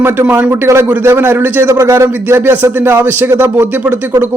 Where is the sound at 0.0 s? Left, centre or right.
Right.